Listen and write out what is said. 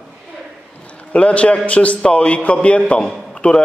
Lecz jak przystoi kobietom, które